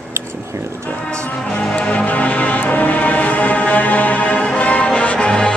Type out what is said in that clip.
You can hear the jets.